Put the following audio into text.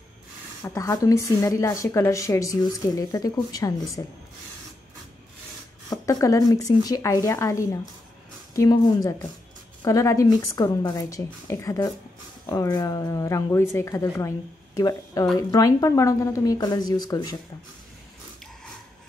आता हा तुम्ही सीनरीला असे colour shades use केले तर ते खूप छान दिसेल. फक्त कलर मिक्सिंगची आयडिया आली ना की मग होऊन जातं. कलर आधी मिक्स करून बघायचे, एखादं रांगोळीचं एखादं ड्रॉइंग किंवा ड्रॉइंग पण बनवताना तुम्ही हे कलर्स यूज करू शकता.